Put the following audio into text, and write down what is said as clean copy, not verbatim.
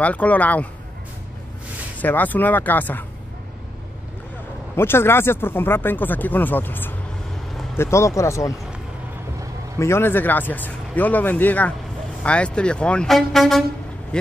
Va al Colorado. Se va a su nueva casa. Muchas gracias por comprar pencos aquí con nosotros. De todo corazón. Millones de gracias. Dios lo bendiga a este viejón.